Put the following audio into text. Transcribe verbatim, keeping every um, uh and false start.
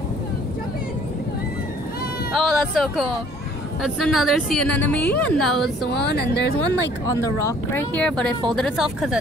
Oh, that's so cool. That's another sea anemone, and that was the one. And there's one like on the rock right here, but it folded itself because it